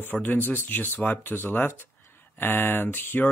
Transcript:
For doing this, just swipe to the left, and here